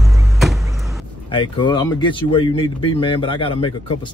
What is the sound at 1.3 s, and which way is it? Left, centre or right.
Speech, centre.